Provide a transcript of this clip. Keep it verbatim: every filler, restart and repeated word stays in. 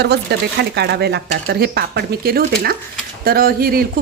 सर्वच डबे खाली काढावे लागतात. तर हे पापड मी केले होते ना, तर ही रील खूप.